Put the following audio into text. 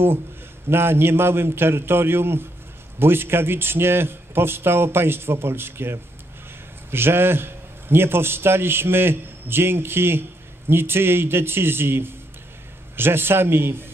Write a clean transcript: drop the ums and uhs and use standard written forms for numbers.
Na niemałym terytorium błyskawicznie powstało państwo polskie, że nie powstaliśmy dzięki niczyjej decyzji, że sami.